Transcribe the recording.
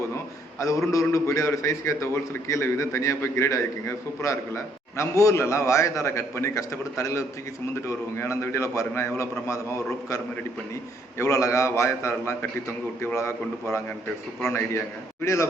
போதும், அது உருண்டு உருண்டு போயிட்டு அதோட சைஸ்க்கு ஏற்ற ஹோல்ஸில் கீழே விழுந்து தனியாக போய் கிரேட் ஆகிக்குங்க. சூப்பராக இருக்குல்ல. நம்ம ஊர்லலாம் வாழைத்தாரை கட் பண்ணி கஷ்டப்பட்டு தலையில் தூக்கி சுமந்துட்டு வருவாங்க. ஆனால் அந்த வீடியோவில் பாருங்கன்னா எவ்வளோ பிரமாதமாக ஒரு ரோப் கார் மாதிரி ரெடி பண்ணி எவ்வளோ அழகாக வாழைத்தாரெல்லாம் கட்டி தொங்க விட்டு எவ்வளோ அழகாக கொண்டு போகிறாங்கன்ட்டு சூப்பரான ஐடியாங்க. வீடியோவில்.